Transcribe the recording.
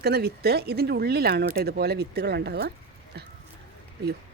വിത്ത് ഇതിന്റെ ഉള്ളിലാണ് കേട്ടോ ഇതുപോലെ വിത്തുകളുണ്ടാവുക. അയ്യോ.